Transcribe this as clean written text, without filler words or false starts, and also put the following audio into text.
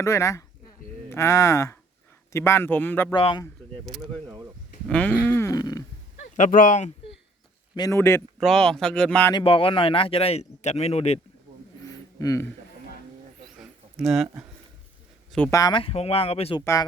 ด้วยนะ ที่บ้านผมรับรอง ส่วนใหญ่ผมไม่ค่อยเหงาหรอก รับรอง เมนูเด็ดรอ ถ้าเกิดมานี่บอกกันหน่อยนะ จะได้จัดเมนูเด็ด นะฮะสู่ปลาไหมว่างๆก็ไปสู่ปลา